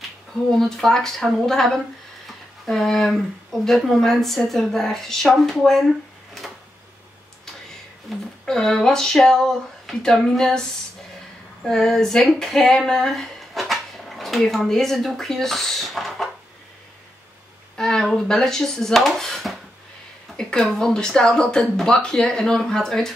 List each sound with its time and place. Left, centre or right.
0.0 s speech: centre
8.1 s speech: centre
11.6 s speech: centre
17.7 s speech: centre
20.3 s speech: centre